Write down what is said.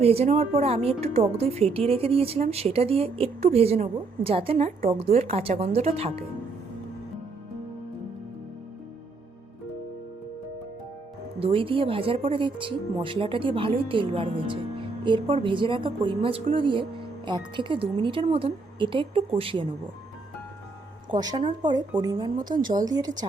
ভেজে নেওয়ার পরে আমি একটু টক দই ফেটিয়ে রেখে দিয়েছিলাম, সেটা দিয়ে একটু ভেজে নেবো যাতে না টক দইয়ের কাঁচা গন্ধটা থাকে। দই দিয়ে ভাজার পরে দেখছি মশলাটা দিয়ে ভালোই তেল বার হয়েছে। এরপর ভেজে রাখা কই মাছগুলো দিয়ে 1 থেকে 2 মিনিটের মতন এটা একটু কষিয়ে নেব। কষানোর পরে পরিমাণ মতন জল দিয়ে এটা।